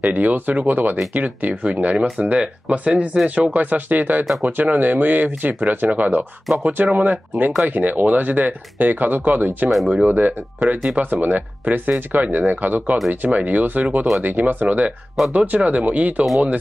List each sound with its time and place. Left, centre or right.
0.0 s speech: right
3.5 s speech: right
9.7 s speech: centre
10.0 s speech: right
10.6 s speech: right
11.0 s speech: right